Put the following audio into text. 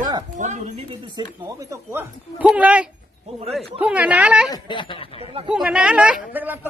คนอยู่ในนี้เป็นสิบหมอไม่ต้องกลัว พุ่งเลย พุ่งเลย พุ่งหาน้าเลย พุ่งหาน้าเลย